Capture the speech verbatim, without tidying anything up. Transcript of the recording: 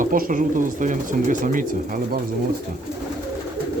A poszła żółto zostawiam, to są dwie samice, ale bardzo mocne.